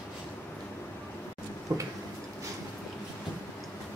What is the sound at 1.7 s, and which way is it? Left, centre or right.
Tick-tock, right.